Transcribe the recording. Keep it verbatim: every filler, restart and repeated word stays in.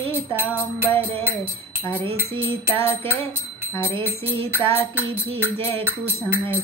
पीताम्बर। अरे सीता के अरे सीता की भीजे कुसुम।